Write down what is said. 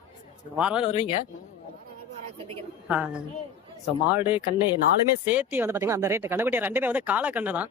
வாரம் வாரம் வருவீங்க. ஸோ மாடு கண்ணு நாலுமே சேர்த்து வந்து பார்த்தீங்கன்னா அந்த ரேட்டு. கண்ணுக்குட்டி ரெண்டுமே வந்து காளை கண்ணு தான்.